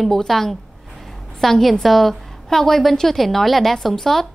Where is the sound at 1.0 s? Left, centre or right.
Centre.